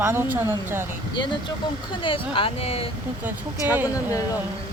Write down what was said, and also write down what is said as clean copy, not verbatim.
15,000원짜리. 얘는 조금 큰 애, 안에 그러니까 속에 작은 애는 별로 없는데.